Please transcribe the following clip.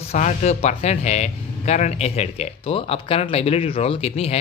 60% है current asset के। तो अब current liability total कितनी है?